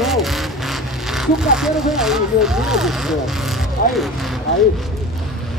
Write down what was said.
Sucateiro vem aí, meu Deus do céu. Aí, aí.